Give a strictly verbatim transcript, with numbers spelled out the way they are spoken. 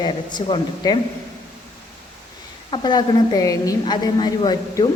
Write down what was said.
അരച്ച് കൊണ്ടിട്ട്. അപ്പോൾ ഇതാക്കണ തേങ്ങയും അതേമാതിരി വറ്റും.